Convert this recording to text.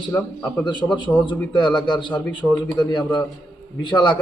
ছিলাম। আপনাদের সবার সহযোগিতা, এলাকার সার্বিক সহযোগিতা নিয়ে আমরা বিশাল আকার।